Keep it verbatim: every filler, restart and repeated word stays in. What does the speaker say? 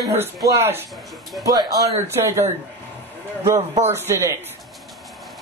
Splash, but Undertaker reversed it.